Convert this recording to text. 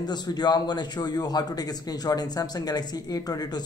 In this video, I'm going to show you how to take a screenshot in Samsung Galaxy A22.